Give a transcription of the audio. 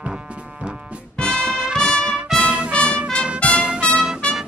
(no speech)